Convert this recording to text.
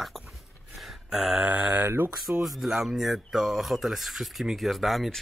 Luksus dla mnie to hotel z wszystkimi gwiazdami,